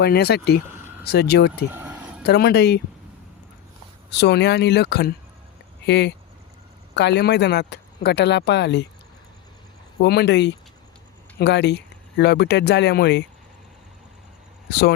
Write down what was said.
पळण्यासाठी सज्ज होते. तर मंडळी, सोन्या आणि लखन हे काले मैदानात गटाला पळाले व मंडळी, गाडी लॉबी टच झाल्यामुळे.